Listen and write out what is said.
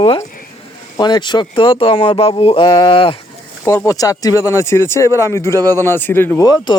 অনেক শক্ত। তো আমার বাবু পরপর 4টি বেদানা ছিঁড়েছে, এবার আমি 2টা বেদানা ছিঁড়ে নেবো। তো।